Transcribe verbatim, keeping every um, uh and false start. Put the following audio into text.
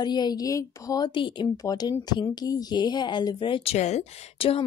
और ये ये एक बहुत ही इम्पोर्टेंट थिंग कि ये है aloe vera gel जो हम।